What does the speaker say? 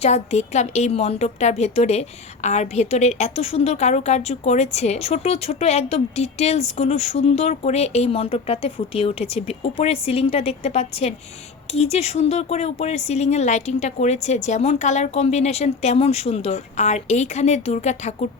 যা দেখলাম এই মণ্ডপটার ভেতরে, আর ভেতরের এত সুন্দর কারুকার্য করেছে, ছোট ছোট একদম ডিটেলসগুলো সুন্দর করে এই মণ্ডপটাতে ফুটিয়ে উঠেছে। উপরের সিলিংটা দেখতে পাচ্ছেন, কি যে সুন্দর করে উপরের সিলিংয়ের লাইটিংটা করেছে, যেমন কালার কম্বিনেশন তেমন সুন্দর। আর এইখানে দুর্গা ঠাকুর।